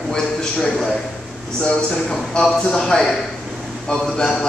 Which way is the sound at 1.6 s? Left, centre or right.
Left.